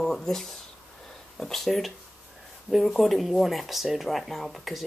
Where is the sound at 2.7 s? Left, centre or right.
Centre.